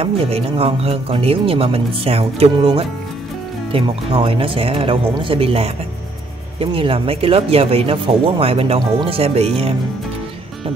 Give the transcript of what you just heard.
Gia vị nó ngon hơn. Còn nếu như mà mình xào chung luôn á thì một hồi nó sẽ đậu hũ nó sẽ bị lạc á, giống như là mấy cái lớp gia vị nó phủ ở ngoài bên đậu hũ nó sẽ bị.